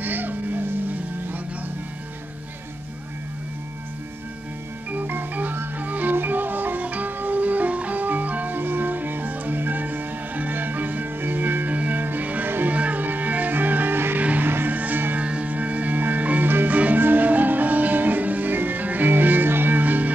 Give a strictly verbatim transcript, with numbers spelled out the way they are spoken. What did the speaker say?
Hey, well done.